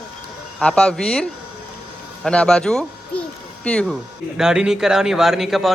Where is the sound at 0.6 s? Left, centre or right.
Centre.